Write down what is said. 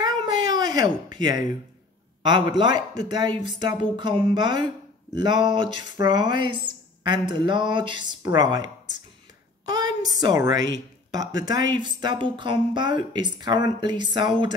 How may I help you? I would like the Dave's Double Combo, large fries and a large Sprite. I'm sorry, but the Dave's Double Combo is currently sold